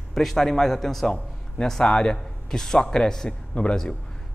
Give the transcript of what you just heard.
Prestarem mais atenção nessa área que só cresce no Brasil.